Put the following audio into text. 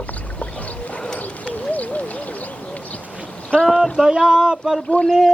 દયા પ્રભુની.